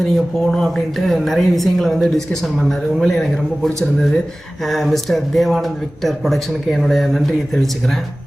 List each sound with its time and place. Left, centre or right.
0.0 s speech: centre